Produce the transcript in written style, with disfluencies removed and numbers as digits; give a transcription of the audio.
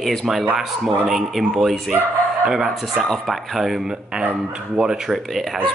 Is my last morning in Boise. I'm about to set off back home, and what a trip it has